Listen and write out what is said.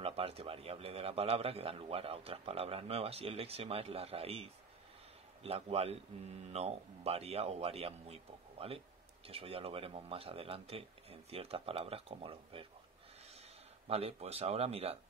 La parte variable de la palabra que dan lugar a otras palabras nuevas, y el lexema es la raíz, la cual no varía o varía muy poco, ¿vale? Que eso ya lo veremos más adelante en ciertas palabras como los verbos. Vale, pues ahora mirad,